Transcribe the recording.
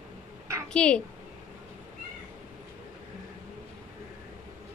কি?